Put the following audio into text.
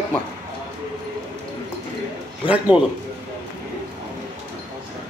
Bırakma. Bırakma oğlum.